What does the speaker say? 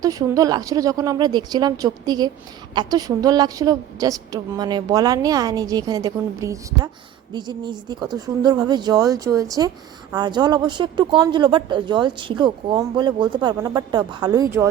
এত সুন্দর লাগছিলো যখন আমরা দেখছিলাম চোখ থেকে, এত সুন্দর লাগছিলো, জাস্ট মানে বলার নেই। আর এই যে এখানে দেখুন ব্রিজটা, ব্রিজের নিচ দিয়ে কত সুন্দরভাবে জল চলছে। আর জল অবশ্য একটু কম ছিল, বাট জল ছিল, কম বলে বলতে পারবো না, বাট ভালোই জল।